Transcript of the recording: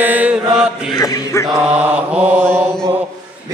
Rati nahobo.